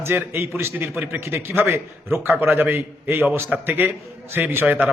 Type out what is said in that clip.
রাজ্যের এই পরিস্থিতির পরিপ্রেক্ষিতে কিভাবে রক্ষা করা যাবে এই অবস্থার থেকে, সে বিষয়ে তারা।